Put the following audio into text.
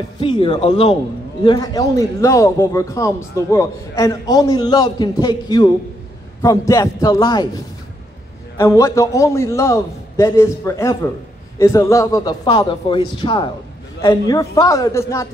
Fear alone. Only love overcomes the world. And only love can take you from death to life. And what the only love that is forever is the love of the Father for his child. And your Father does not